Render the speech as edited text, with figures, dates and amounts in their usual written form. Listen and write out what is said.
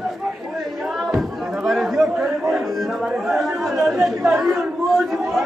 Desapareció el caremoño, desapareció.